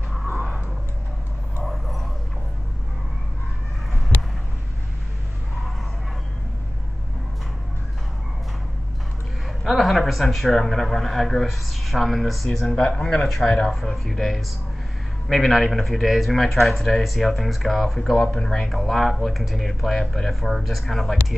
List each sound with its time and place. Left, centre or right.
1.6 s a sound: centre
9.7 s speech: centre
12.7 s speech: centre
13.3 s speech: centre
18.1 s speech: centre
18.7 s speech: centre